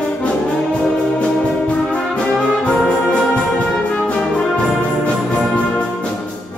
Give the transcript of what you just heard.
(no speech)